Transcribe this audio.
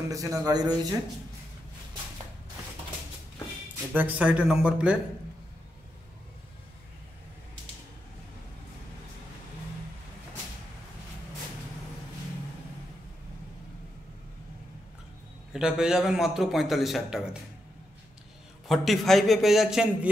কন্ডিশনের গাড়ি রয়েছে। ব্যাক সাইডে নম্বর প্লেট। এটা পেয়ে যাবেন মাত্র 45,000 টাকাতে। 45-এ পেয়ে যাচ্ছেন।